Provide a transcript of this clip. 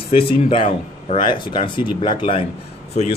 Facing down, right? So you can see the black line. So you